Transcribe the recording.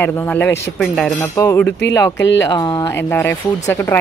നല്ല വിശപ്പുണ്ടായിരുന്നു. അപ്പോൾ ഉടുപ്പി ലോക്കൽ എന്താ പറയുക ഫുഡ്സൊക്കെ ട്രൈ.